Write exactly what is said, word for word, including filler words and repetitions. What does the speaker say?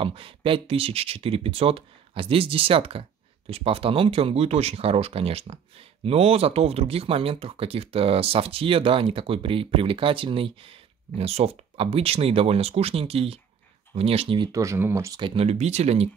Там пять тысяч, четыре пятьсот, а здесь десятка. То есть по автономке он будет очень хорош, конечно. Но зато в других моментах, в каких-то софте, да, не такой при-, привлекательный. Софт обычный, довольно скучненький. Внешний вид тоже, ну, можно сказать, на любителя, не,